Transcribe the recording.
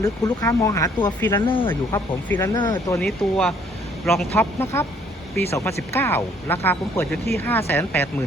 หรือคุณลูกค้ามองหาตัว Prerunner อยู่ครับผม Prerunner ตัวนี้ตัว รองท็อปนะครับ ปี 2019 ราคาผมเปิดอยู่ที่